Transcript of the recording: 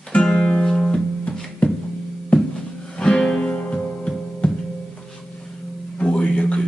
Ой, як.